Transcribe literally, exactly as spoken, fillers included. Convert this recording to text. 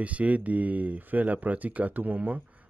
Essayez de faire la pratique à tout moment.